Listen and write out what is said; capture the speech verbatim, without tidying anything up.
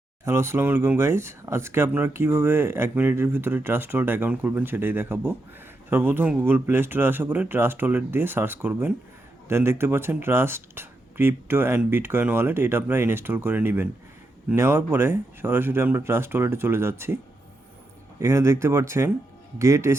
Hello, আসসালামু আলাইকুম guys. আজকে আপনারা কিভাবে এক মিনিটের ভিতরে trust wallet account খুলবেন সেটাই দেখাবো। সর্বপ্রথম গুগল প্লে স্টোরে আসার পরে ট্রাস্ট ওয়ালেট দিয়ে সার্চ করবেন। দেন দেখতে পাচ্ছেন Trust Crypto and Bitcoin Wallet, এটা আপনারা ইনস্টল করে নেবেন। নেওয়ার পরে সরাসরি আমরা ট্রাস্ট ওয়ালেটে চলে যাচ্ছি। এখানে দেখতে পাচ্ছেন গেট।